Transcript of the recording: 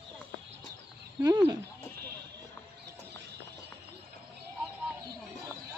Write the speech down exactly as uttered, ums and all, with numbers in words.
হুম।